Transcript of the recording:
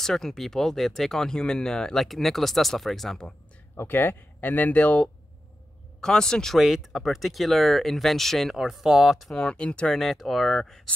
Certain people, they take on human, like Nikola Tesla, for example, okay? And then they'll concentrate a particular invention or thought form, internet or